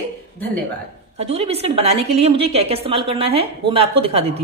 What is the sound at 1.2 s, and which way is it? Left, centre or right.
A woman's voice, centre.